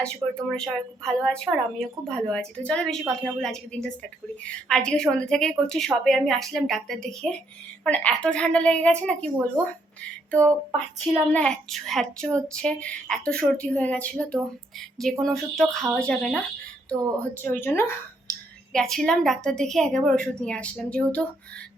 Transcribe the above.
আশা করি তোমরা সবাই খুব ভালো আছো আর আমিও খুব ভালো আছি। তো চলো বেশি কথা না বলে আজকের দিনটা স্টার্ট করি। আজকে সন্ধ্যে থেকেই করছি, সবে আমি আসলাম ডাক্তার দেখিয়ে, কারণ এত ঠান্ডা লেগে গেছে না কি বলবো, তো পারছিলাম না, হ্যাচ্চো হ্যাচ্চো হচ্ছে, এত সর্দি হয়ে গেছিলো, তো যে কোনো ওষুধ তো খাওয়া যাবে না, তো হচ্ছে ওই জন্য গেছিলাম ডাক্তার দেখিয়ে একেবারে ওষুধ নিয়ে আসলাম। যেহেতু